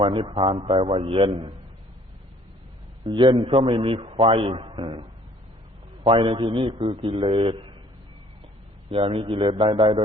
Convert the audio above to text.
ว่านิพพานแปลว่าเย็น เย็นเพราะไม่มีไฟ ไฟในที่นี้คือกิเลส อย่ามีกิเลสใดๆโดย